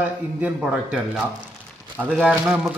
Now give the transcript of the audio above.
Indian product അല്ല. അത് കാരണം നമുക്ക്.